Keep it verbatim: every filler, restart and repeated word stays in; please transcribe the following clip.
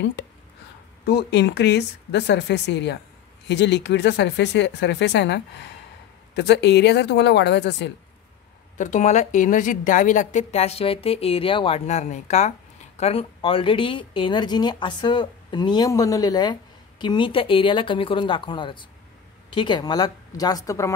To increase the surface area. हे जे लिक्विडचं surface surface आहे ना, त्याचं एरिया जर तुम्हाला वाढवायचं असेल तर तुम्हाला एनर्जी द्यावी लागते, त्याशिवाय ते एरिया वाढणार नाही. का? कारण ऑलरेडी एनर्जीने असं नियम बनवलेला आहे की मी त्या एरियाला कमी करून दाखवणारच. ठीक आहे, मला जास्त प्रमाणात.